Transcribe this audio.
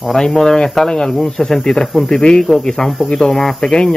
Ahora mismo deben estar en algún 63 punto y pico, quizás un poquito más pequeña.